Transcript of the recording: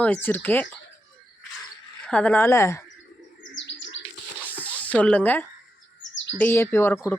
வச்சுருக்கேன். அதனால் சொல்லுங்கள், டிஏபி உரம்.